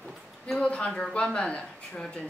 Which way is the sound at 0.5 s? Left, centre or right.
Left.